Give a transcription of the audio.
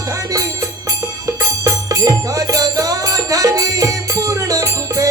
धनी, एका जनार्दनी पूर्ण कृपे.